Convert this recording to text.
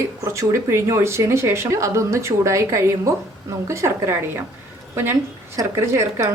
കുറച്ചുകൂടി പിഴിഞ്ഞൊഴിച്ചതിന് ശേഷം അതൊന്ന് ചൂടായി കഴിയുമ്പോൾ നമുക്ക് ശർക്കര ആഡ് ചെയ്യാം. അപ്പോൾ ഞാൻ ശർക്കര ചേർക്കുകയാണ്.